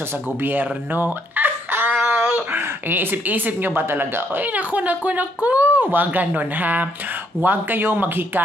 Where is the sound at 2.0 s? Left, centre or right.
Centre.